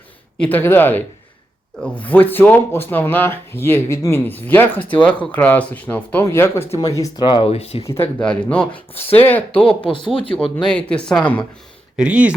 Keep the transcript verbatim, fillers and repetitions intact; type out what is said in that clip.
І так далі. В цьому основна є відмінність в якості лакокрасочного, в тому в якості магістрали всіх і так далі. Но все то по суті одне і те саме. Різні.